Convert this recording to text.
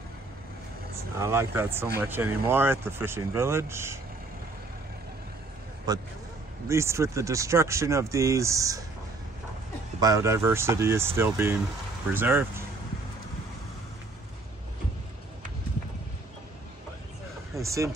It's not like that so much anymore at the fishing village. But at least with the destruction of these, the biodiversity is still being preserved. They seem